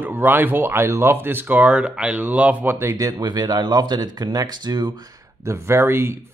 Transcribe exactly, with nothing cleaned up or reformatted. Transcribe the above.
Rival, I love this card. I love what they did with it. I love that it connects to the very